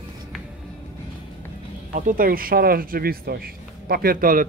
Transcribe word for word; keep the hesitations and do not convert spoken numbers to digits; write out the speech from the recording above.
A tutaj już szara rzeczywistość. Papier toaletowy.